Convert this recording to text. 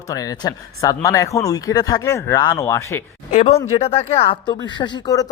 এনেছেন। সাদমান এখন উইকেটে থাকলে রানও আসে এবং যেটা তাকে আত্মবিশ্বাসী করে।